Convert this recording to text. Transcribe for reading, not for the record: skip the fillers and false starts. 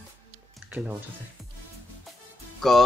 ¿Qué le vamos a hacer?